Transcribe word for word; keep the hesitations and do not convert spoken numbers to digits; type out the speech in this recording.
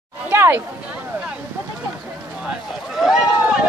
Go.